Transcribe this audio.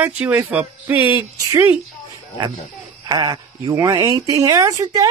You with a big treat. Okay. You want anything else with that?